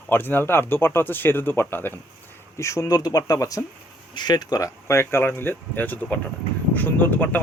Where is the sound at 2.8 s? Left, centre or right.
Left.